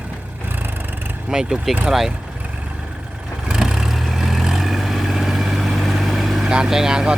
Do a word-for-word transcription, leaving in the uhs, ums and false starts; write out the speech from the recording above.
ไม่จุกจิกเท่าไหร่ การใช้งานก็